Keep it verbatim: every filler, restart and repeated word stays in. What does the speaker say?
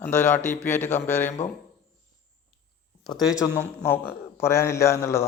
എന്തായാലും ആ T P ആയിട്ട് കമ്പയർ ചെയ്യുമ്പം പ്രത്യേകിച്ചൊന്നും പറയാനില്ല എന്നുള്ളതാണ്.